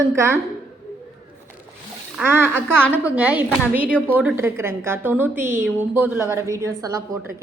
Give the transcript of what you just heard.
அக்கா. அக்கா அனுப்புங்க. இப்போ நான் வீடியோ போட்டுட்ருக்குறேங்க்கா. 99இல் வர வீடியோஸ் எல்லாம் போட்டிருக்கேன்.